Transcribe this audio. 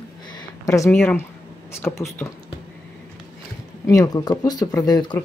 Размером с капусту. Мелкую капусту продают.